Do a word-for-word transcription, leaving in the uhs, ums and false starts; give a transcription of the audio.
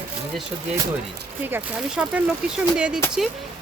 নিজস্ব দিয়েই তৈরি। ঠিক আছে, আমি শপের লোকেশন দিয়ে দিচ্ছি।